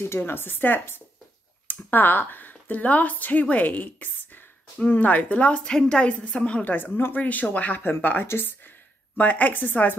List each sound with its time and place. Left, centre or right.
0.2 s a woman's voice: left
5.6 s a woman's voice: centre
6.6 s a woman's voice: left